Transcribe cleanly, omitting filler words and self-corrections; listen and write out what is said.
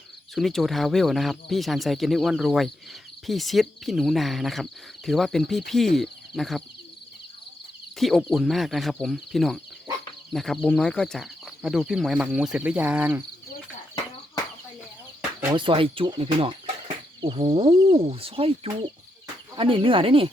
สุนิโจทาเวลนะครับ พี่ชานชัยกินให้อ้วนรวย พี่ซิดพี่หนูนานะครับ ถือว่าเป็นพี่ๆนะครับ ที่อบอุ่นมากนะครับ ผมพี่น้องนะครับบูมน้อยก็จะมาดูพี่หมวยหมักหมูเสร็จหรือยัง โอ้ซอยจุนี่พี่น้อง โอ้โห ซอยจุ อันนี้เนื้อได้นี่